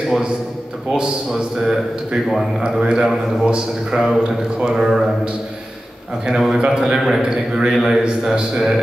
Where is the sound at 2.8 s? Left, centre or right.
Centre.